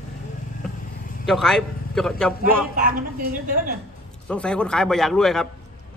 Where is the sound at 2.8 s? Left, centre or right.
Right.